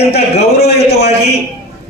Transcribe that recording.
ಅತ್ಯಂತ ಗೌರವಯುತವಾಗಿ.